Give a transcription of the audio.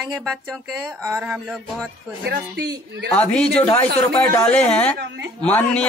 बच्चों के और हम लोग बहुत खुश हैं। अभी जो 250 रुपए डाले हैं माननीय।